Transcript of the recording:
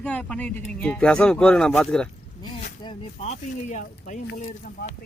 பண்ணிட்டு இருக்கிறீங்க. பேசாம கோருங்க, நான் பார்த்துக்கிறேன். நீ பார்ப்பீங்க ஐயா, பையன் பிள்ளை இருக்கான் பார்ப்பீங்க.